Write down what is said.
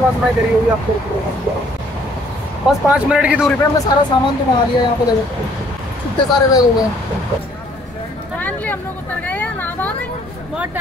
सुनाई दे रही होगी आपको। बस 5 मिनट की दूरी पे हमने सारा सामान तो मंगा लिया। यहाँ पे देखो कितने सारे बैग हो गए। फाइनली हम लोग उतर गए हैं नाभा में। बहुत।